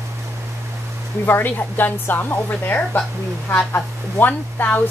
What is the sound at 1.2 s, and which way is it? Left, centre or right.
A woman's voice, left.